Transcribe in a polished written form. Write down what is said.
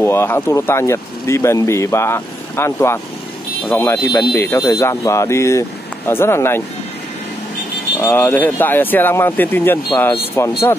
Của hãng Toyota Nhật, đi bền bỉ và an toàn. Dòng này thì bền bỉ theo thời gian và đi rất là lành. Hiện tại xe đang mang tên tư nhân và còn rất là